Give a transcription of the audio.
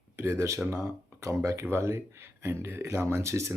ప్రియదర్శన comeback ఇవ్వాలి. And ఇలా మంచి.